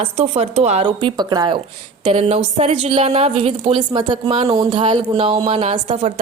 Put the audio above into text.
નાસ્તો ફરતો આરોપી પકડાયો. ત્યારે નવસારી જિલ્લાના વિવિધ પોલીસ મથકમાં નોંધાયેલ ગુનાઓમાં નાસ્તા ફરતા.